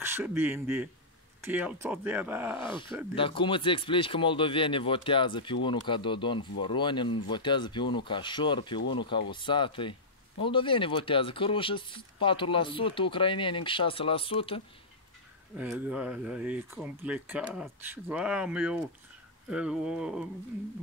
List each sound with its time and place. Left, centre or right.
0.0 s speech: centre
3.2 s speech: centre
15.5 s speech: centre